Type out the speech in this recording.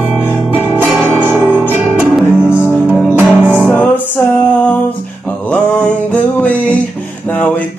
We came through place and lost ourselves along the way. Now we